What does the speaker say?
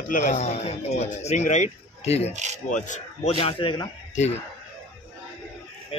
मतलब है। हाँ, मतलब है। Ring right. ठीक है। वॉच बहुत ध्यान से देखना। ठीक है।